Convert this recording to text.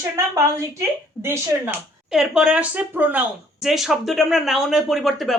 নাম, বাংলাদেশ একটি দেশের নাম। এরপরে আসছে প্রোনাউন, যে শব্দটা আমরা নাউনের পরিবর্তে।